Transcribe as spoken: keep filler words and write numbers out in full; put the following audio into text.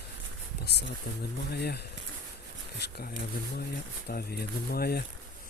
Пасата немає, Кашкая немає, Октавія немає.